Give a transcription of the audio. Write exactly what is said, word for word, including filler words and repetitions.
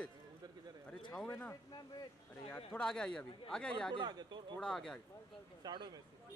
उधर किधर है? अरे छाँव है ना। अरे यार थोड़ा आगे आइए, अभी आगे आइए, आगे थोड़ा आगे, आगे शाडो में से।